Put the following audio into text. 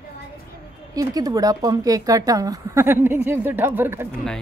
इब कित बुढ़ापा में केक काटांगा? नहीं, इब तो टाबर काट। नहीं।